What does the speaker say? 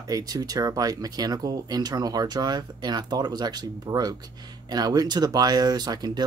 A 2 terabyte mechanical internal hard drive, and I thought it was actually broke. And I went into the BIOS. I can